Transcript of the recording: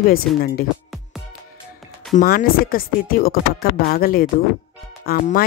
వేసిందండి. మానసిక స్థితి ఒక పక్క బాగలేదు. ఆ అమ్మాయి.